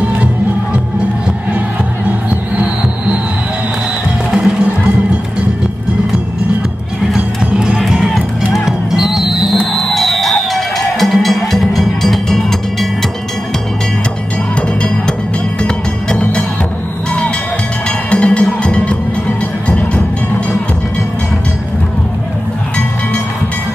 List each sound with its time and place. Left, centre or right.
2.2 s music: right
4.4 s music: centre
7.2 s music: centre
14.5 s music: centre
17.8 s music: centre